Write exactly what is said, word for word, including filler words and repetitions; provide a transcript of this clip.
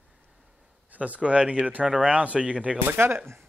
So let's go ahead and get it turned around so you can take a look at it.